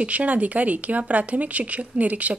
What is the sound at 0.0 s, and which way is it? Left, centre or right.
Speech, right.